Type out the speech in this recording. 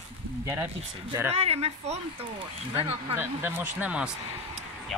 Gyere picit, gyere. De várj, mert fontos. De most nem az.